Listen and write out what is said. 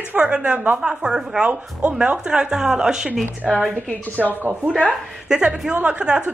Voor een mama, voor een vrouw, om melk eruit te halen als je niet je kindje zelf kan voeden. Dit heb ik heel lang gedaan toen